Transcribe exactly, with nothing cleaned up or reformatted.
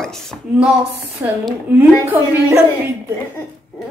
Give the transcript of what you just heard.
Nossa, nunca vi na vida.